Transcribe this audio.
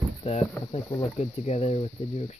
that I think will look good together with the new